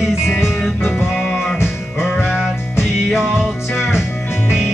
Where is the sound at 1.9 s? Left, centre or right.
Centre.